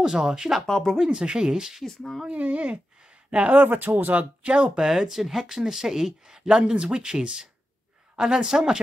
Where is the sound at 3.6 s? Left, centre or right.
Right.